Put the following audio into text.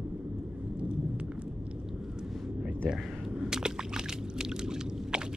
Right there.